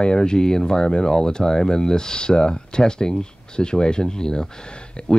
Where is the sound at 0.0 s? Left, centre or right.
Left.